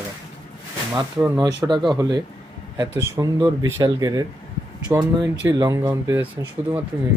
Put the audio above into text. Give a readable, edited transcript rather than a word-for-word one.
মাত্র 900 টাকা হলে এত সুন্দর বিশাল গেরের 54 ইঞ্চি লং গাউন পেয়ে যাচ্ছেন শুধুমাত্র।